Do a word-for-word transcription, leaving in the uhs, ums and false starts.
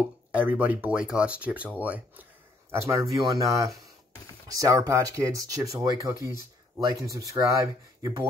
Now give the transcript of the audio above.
Everybody boycotts Chips Ahoy. That's my review on uh, Sour Patch Kids, Chips Ahoy cookies. Like and subscribe. Your boy.